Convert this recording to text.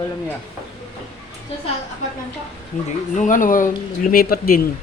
Alam niya. Sa apartment po? Hindi. Nung ano, lumipat din.